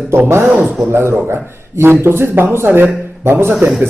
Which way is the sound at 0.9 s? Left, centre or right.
Right.